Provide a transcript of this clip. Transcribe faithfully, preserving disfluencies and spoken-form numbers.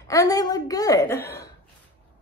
And they look good.